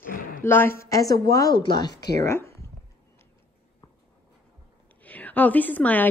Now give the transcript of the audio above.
Life as a wildlife carer. Oh, this is my